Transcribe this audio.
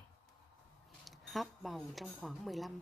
Hấp bầu trong khoảng 15.